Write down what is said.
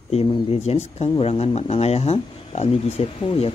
Dakemingde jean skang uarangan man·angaiaha. Da·alni gisepo ia.